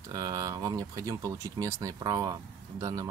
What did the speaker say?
Вам необходимо получить местные права. В данный